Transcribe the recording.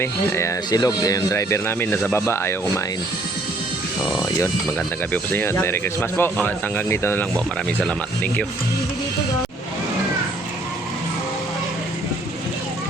Ayan, silog, yung driver namin nasa baba, ayaw kumain. Oh, yun. Magandang gabi po sa inyo at Merry Christmas po. At hanggang dito na lang po. Maraming salamat. Thank you.